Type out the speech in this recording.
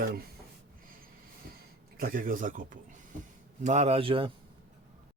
Takiego zakupu. Na razie.